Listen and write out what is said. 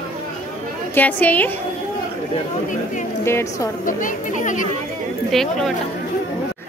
कैसे है ये? 150 रुपये। देख लो बेटा।